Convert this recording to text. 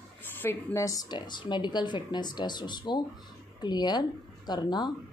Fitness test, medical fitness test उसको clear करना।